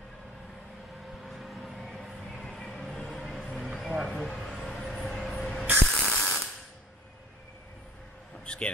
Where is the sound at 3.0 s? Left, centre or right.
Centre.